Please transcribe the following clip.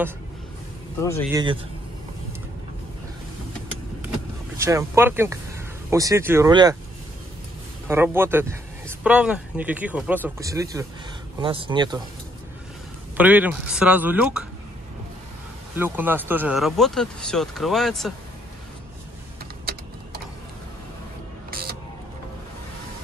Тоже едет. Включаем паркинг. Усилитель руля работает исправно. Никаких вопросов к усилителю у нас нету. Проверим сразу люк. Люк у нас тоже работает, все открывается.